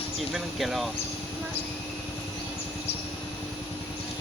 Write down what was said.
อิดไม่รังเกียจเราเหรอ ไม่